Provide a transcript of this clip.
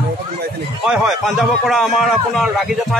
হয়, পাঞ্জাৱৰ পৰা আমাৰ আপোনাৰ ৰাগী জেঠাই।